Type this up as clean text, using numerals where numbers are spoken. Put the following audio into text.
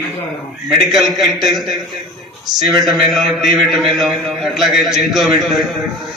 Medical kit, C vitamin, D vitamin, అట్లాగే జింకోవిట్.